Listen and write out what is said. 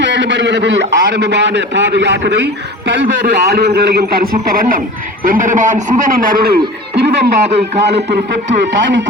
7 மணி அளவில் ஆரம்பமான பாத யாத்திரை பல்வேறு ஆலயங்களையும் தரிசித்த வண்ணம் எம்பெருமான் சிவனின் அருளை திருவெம்பாவை காலத்தில் பெற்று பயணித்து.